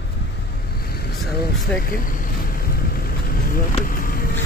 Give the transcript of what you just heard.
Salon Stekin. Izvolite.